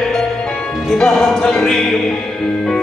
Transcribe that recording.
Que vas hasta el río.